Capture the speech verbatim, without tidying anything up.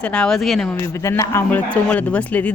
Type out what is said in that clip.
नावच घे ना मम्मी, त्यांना आंबळत चोंबळत बसले.